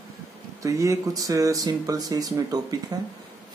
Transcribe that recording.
तो ये कुछ सिंपल से इसमें टॉपिक है।